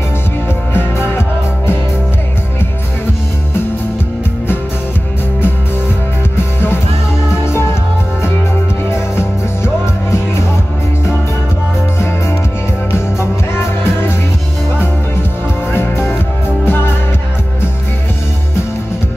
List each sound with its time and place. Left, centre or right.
0.7 s music: left
6.3 s music: left
8.9 s music: left
12.9 s music: left
15.7 s music: left